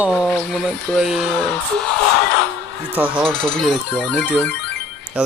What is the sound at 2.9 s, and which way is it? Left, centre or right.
Speech, centre.